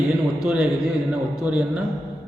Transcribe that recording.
ಏನು ಒತ್ತುವರಿಯಾಗಿದೆಯೋ ಇದನ್ನು ಒತ್ತುವರಿಯನ್ನು.